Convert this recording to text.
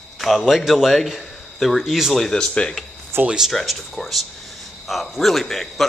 Leg to leg, they were easily this big, fully stretched, of course. Really big, but